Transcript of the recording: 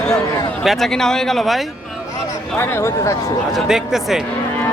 বেচা কিনা হয়ে গেল ভাই? আচ্ছা, দেখতেছে।